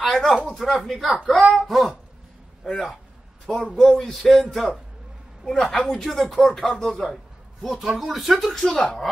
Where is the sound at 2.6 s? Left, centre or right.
Centre.